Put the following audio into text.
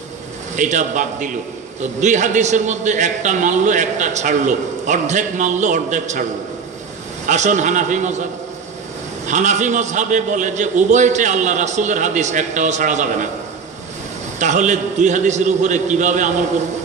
এটা বাদ দিল। তো দুই হাদিসের মধ্যে একটা মানলো, একটা ছাড়লো, অর্ধেক মানলো, অর্ধেক ছাড়লো। আসুন হানাফি মযহাব। হানাফি মযহাবে বলে যে উভয়টা আল্লাহ রাসূলের হাদিস, একটাও ছাড়া যাবে না। তাহলে দুই হাদিসের উপরে কিভাবে আমল করব?